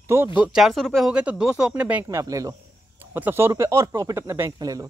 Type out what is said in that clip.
तो 400 रुपये हो गए तो 200 अपने बैंक में आप ले लो, मतलब 100 रुपये और प्रॉफिट अपने बैंक में ले लो।